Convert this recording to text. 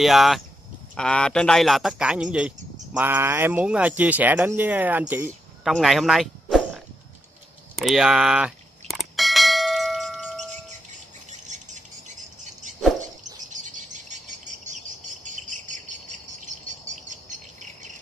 Trên đây là tất cả những gì mà em muốn chia sẻ đến với anh chị trong ngày hôm nay. Thì.